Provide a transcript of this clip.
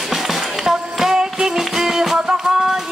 特定秘密保護法。